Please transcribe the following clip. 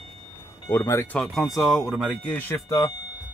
Automatic type console, automatic gear shifter.